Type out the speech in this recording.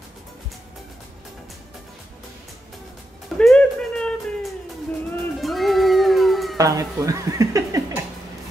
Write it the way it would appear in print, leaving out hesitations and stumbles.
Pangit po.